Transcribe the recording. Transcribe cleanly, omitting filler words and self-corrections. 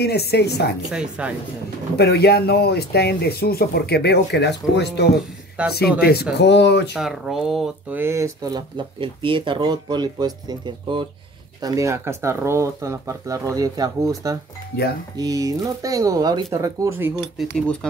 Tiene 6 años. 6 años. Sí. Pero ya no está en desuso porque veo que le has puesto cinta scotch. Está roto esto, el pie está roto, por le he puesto cinta scotch. También acá está roto en la parte de la rodilla que ajusta. Ya. Y no tengo ahorita recursos y justo estoy buscando.